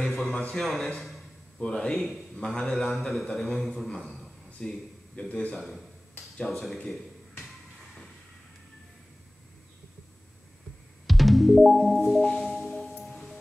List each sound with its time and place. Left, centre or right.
0.0 s speech: centre
1.6 s a man's voice: centre
2.3 s a man's voice: centre
2.8 s speech: centre
4.0 s a sound: centre
4.6 s a man's voice: centre
5.5 s speech: centre
11.1 s music: centre